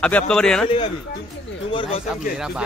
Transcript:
अभी आपका बारी है ना? तुम और गौतम खेल।